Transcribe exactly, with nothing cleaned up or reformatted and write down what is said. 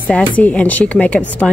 Sassy and Chic Makeup Sponge.